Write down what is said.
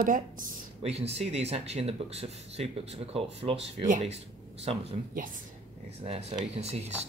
Well, you can see these actually in the books of three books of occult philosophy, or at least some of them. Yes. Is there, so you can see his